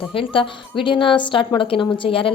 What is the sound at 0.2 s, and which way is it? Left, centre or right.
Speech, left.